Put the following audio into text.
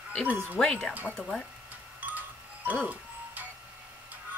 It was way down. What the what? Ooh.